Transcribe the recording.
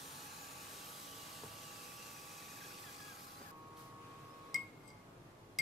(no speech)